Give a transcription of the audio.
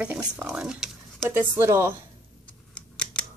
Everything's fallen. With this little